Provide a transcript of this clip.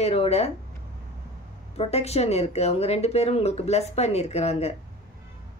பேரோட ப்ரொடெக்ஷன் இருக்குது. அவங்க ரெண்டு பேரும் உங்களுக்கு பிளஸ் பண்ணியிருக்கிறாங்க.